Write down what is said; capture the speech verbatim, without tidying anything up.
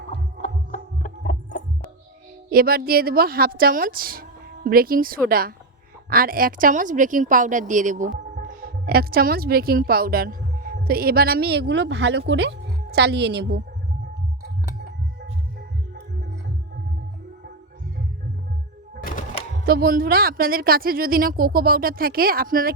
এবার দিয়ে দেবো হাফ চামচ বেকিং সোডা আর এক চামচ বেকিং পাউডার দিয়ে দেবো, এক চামচ বেকিং পাউডার। তো এবার আমি এগুলো ভালো করে চালিয়ে নেব। তো বন্ধুরা, আপনাদের কাছে যদি না কোকো পাউডার থাকে, আপনারা